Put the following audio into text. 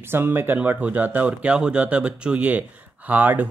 Gypsum में convert हो जाता है और क्या हो जाता है बच्चों, ये हार्ड।